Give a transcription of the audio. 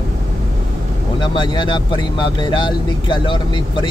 Una mañana primaveral, ni calor ni frío.